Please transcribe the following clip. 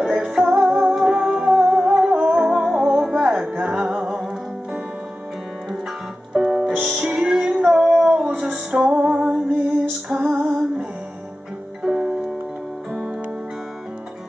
They fall back down. She knows a storm is coming.